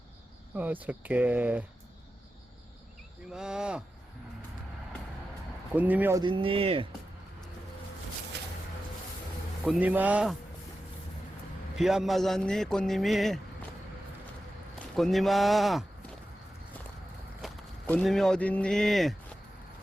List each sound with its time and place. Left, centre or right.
0.5 s speech: centre
3.3 s a man's voice: centre
5.7 s speech: centre; by 6.8 s right
8.3 s a sound: right
9.6 s a man's voice: centre
11.8 s a man's voice: centre
14.9 s a man's voice: centre
17.4 s speech: centre